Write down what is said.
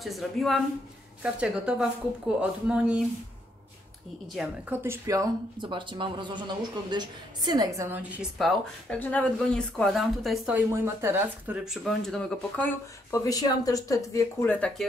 Zrobiłam. Kawcia gotowa w kubku od Moni. I idziemy. Koty śpią. Zobaczcie, mam rozłożone łóżko, gdyż synek ze mną dzisiaj spał. Także nawet go nie składam. Tutaj stoi mój materac, który przybędzie do mojego pokoju. Powiesiłam też te dwie kule takie.